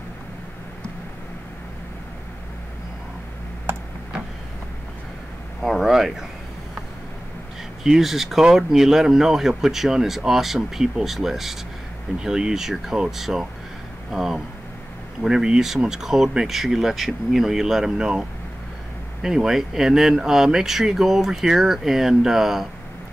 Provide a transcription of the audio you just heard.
All right. If you use his code and you let him know, he'll put you on his awesome people's list, and he'll use your code. So whenever you use someone's code, make sure you let them know. Anyway, and then make sure you go over here and